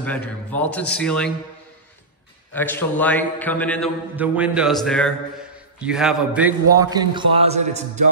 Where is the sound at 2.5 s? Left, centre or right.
Centre.